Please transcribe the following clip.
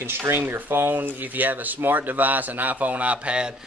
Can stream your phone if you have a smart device, an iPhone, iPad.